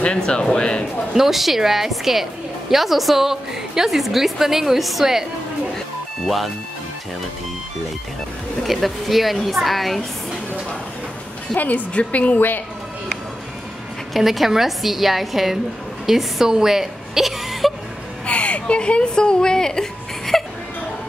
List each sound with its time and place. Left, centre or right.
0.3 s speech: centre
1.1 s a woman's voice: centre
6.2 s a woman's voice: centre
8.6 s a woman's voice: centre
11.5 s a woman's voice: left
12.4 s a woman's voice: left
14.1 s a woman's voice: centre
18.2 s a sound: left; by 20.4 s centre